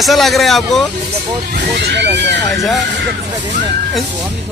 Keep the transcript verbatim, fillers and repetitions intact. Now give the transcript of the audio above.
कैसा लग रहा है आपको? बहुत बहुत अच्छा लग रहा है। अच्छा। दूसरा दिन है तो हम।